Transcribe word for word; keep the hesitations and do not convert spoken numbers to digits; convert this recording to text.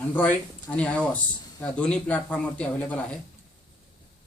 Android आणि I O S या दोन्ही प्लॅटफॉर्मवरती अवेलेबल आहे.